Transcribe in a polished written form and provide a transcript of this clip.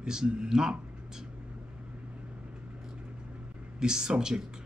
Is not the subject.